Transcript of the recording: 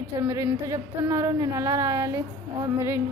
Teacher మీరు ఇంత చెప్తున్నారు, నేను ఎలా రాయాలి? మీరు.